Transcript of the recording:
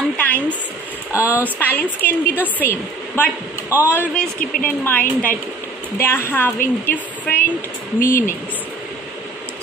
Sometimes spellings can be the same, but always keep it in mind that they are having different meanings.